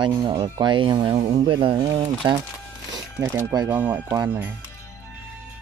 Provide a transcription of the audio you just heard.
Anh họ là quay nhưng mà em cũng không biết là nó làm sao. Đây thì em quay qua ngoại quan này.